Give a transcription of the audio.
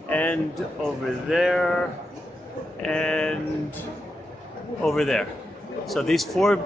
And over there, and over there. So these four